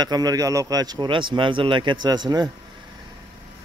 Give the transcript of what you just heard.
Raqamlarga aloqaga chiqaverasiz, manzil lokatsiyasini.